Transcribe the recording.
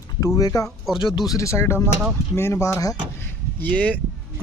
Two way का। और जो दूसरी साइड हमारा मेन बार है ये।